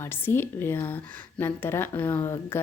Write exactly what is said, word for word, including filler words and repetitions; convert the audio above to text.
ಮಾಡಿಸಿ ನಂತರ.